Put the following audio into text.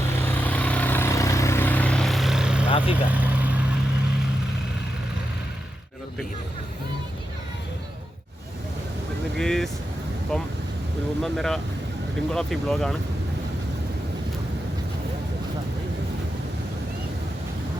ട്രാഫിക്കാ. ഇപ്പം ഒരു ഒന്നൊന്നര ഡിങ്കുളാഫി ബ്ലോഗാണ്.